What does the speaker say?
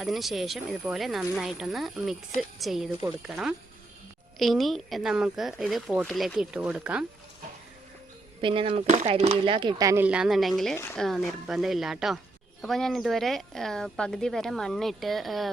അതിനുശേഷം ഇതുപോലെ നന്നായിട്ടൊന്ന് മിക്സ് ചെയ്ത് കൊടുക്കണം. ഇനി നമുക്ക് ഇത് പോട്ടിലേക്ക് ഇട്ട് കൊടുക്കാം. പിന്നെ നമുക്ക് കരിയില കിട്ടാനില്ല എന്നുണ്ടെങ്കിൽ നിർബന്ധമില്ല കേട്ടോ. അപ്പോൾ ഞാൻ ഇതുവരെ പകുതി വരെ മണ്ണിട്ട്